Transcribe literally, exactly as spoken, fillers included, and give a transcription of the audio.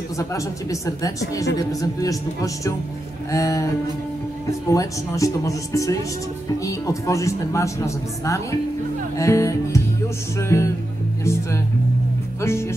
To zapraszam Ciebie serdecznie, jeżeli reprezentujesz tu Kościół, e, społeczność, to możesz przyjść i otworzyć ten marsz razem z nami. E, I już e, jeszcze coś jeszcze.